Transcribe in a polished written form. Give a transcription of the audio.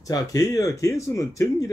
자, 계수는 정리를.